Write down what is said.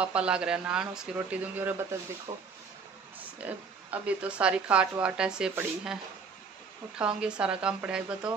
पापा लाग रहा नहाण, उसकी रोटी दूंगी। और बता देखो, अभी तो सारी खाट वाट ऐसे पड़ी है, उठाऊंगी, सारा काम पड़ा है। बताओ।